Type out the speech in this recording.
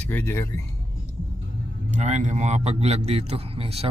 Si Kuya Jerry. Ayun, yung mga pag-vlog dito. May